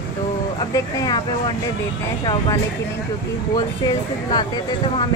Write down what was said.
तो अब देखते हैं यहाँ पे वो अंडे देते हैं शॉप वाले कि नहीं, क्योंकि होलसेल से लाते थे तो वहाँ।